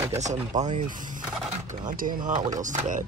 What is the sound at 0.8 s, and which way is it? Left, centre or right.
Gobble, right.